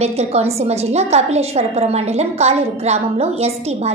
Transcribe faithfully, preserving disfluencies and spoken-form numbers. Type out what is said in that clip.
అంబేద్కర్ కోనసీమ జిల్లా కపిలేశ్వరపురం మండలం కాలేరు గ్రామంలో ఎస్టీ.